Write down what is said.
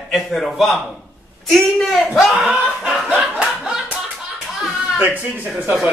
Εθεροβάμων. Τι είναι; Εξήγησε, Χριστόφορε.